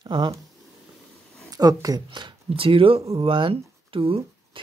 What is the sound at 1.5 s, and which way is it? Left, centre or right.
Speech, right.